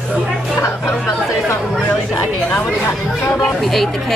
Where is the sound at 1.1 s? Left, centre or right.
Left.